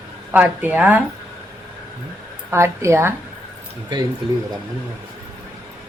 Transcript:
పార్టీయా? పార్టీయా? ఇంకా ఏం తెలియదు, రమ్మని.